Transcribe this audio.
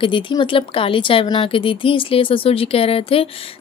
के दी थी, मतलब काली चाय बना के दी थी, इसलिए ससुर जी कह रहे थे।